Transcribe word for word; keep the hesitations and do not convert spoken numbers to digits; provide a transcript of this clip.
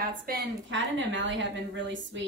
It's been, Kat and O'Malley have been really sweet.